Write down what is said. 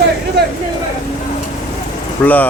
ஃபுல்லாக.